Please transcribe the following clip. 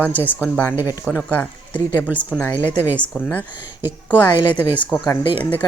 On చేసుకొని బాండి పెట్టుకొని ఒక 3 table spoon oil అయితే వేసుకున్నా. ఎక్కువ ఆయిల్ అయితే వేసుకోకండి, ఎందుకంటే.